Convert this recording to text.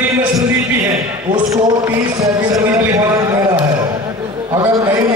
में संदीप भी है, उसको 30 सेकंड में पॉइंट लेना है, अगर नहीं।